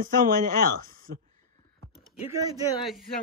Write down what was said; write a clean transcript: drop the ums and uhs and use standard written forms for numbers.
Someone else. You guys did like some.